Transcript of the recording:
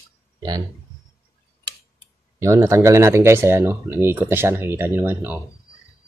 Yan. Yun, natanggal na natin guys. Ayan, no. Namiikot na siya, nakikita nyo naman. Oh.